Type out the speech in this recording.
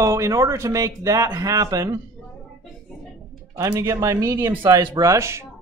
In order to make that happen, I'm going to get my medium-sized brush.